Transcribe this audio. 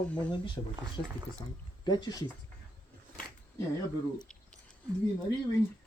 Можна більше брати, 6 такі самі. 5 чи 6? Ні, я беру дві на рівень.